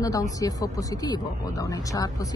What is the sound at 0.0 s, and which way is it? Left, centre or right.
Speech, centre.